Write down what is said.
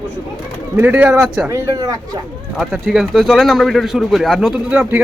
Military আর বাচ্চা। মিলিটারির বাচ্চা। আচ্ছা ঠিক আছে, তো চলেন আমরা ভিডিওটি শুরু করি। আর নতুন নতুন ঠিক।